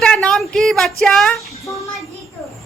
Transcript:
নাম কি বাচ্চা? সমাদৃত।